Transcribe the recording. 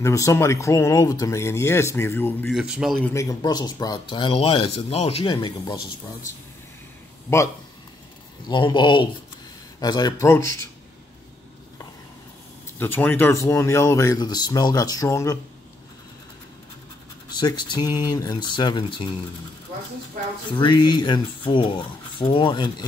There was somebody crawling over to me, and he asked me if Smelly was making Brussels sprouts. I had a lie. I said, no, she ain't making Brussels sprouts. But, lo and behold, as I approached the 23rd floor in the elevator, the smell got stronger. 16 and 17. 3 and 4. 4 and